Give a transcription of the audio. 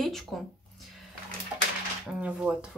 Вот.